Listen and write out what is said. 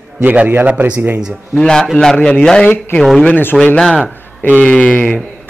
Llegaría a la presidencia. La realidad es que hoy Venezuela